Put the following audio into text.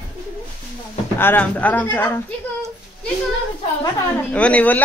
आराम से, आराम से, आराम। वो नहीं बोला।